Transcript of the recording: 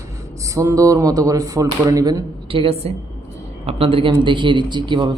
সুন্দর মতো করে ফোল্ড করে নেবেন, ঠিক আছে? আপনাদেরকে আমি দেখিয়ে দিচ্ছি কীভাবে।